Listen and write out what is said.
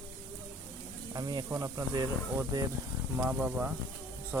আমি এখন আপনাদের ওদের মা বাবা।